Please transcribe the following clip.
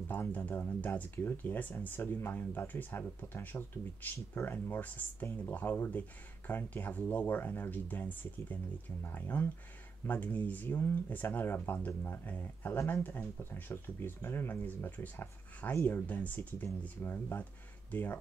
Abundant element, that's good, yes. And sodium ion batteries have a potential to be cheaper and more sustainable. However, they currently have lower energy density than lithium ion. Magnesium is another abundant element and potential to be used. Magnesium batteries have higher density than lithium ion, but they are